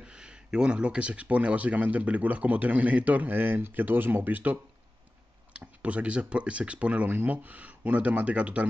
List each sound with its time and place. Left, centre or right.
0.0 s speech: centre
5.8 s speech: right